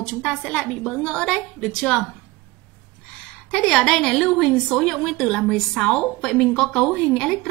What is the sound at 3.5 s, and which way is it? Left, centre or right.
A woman's voice, centre.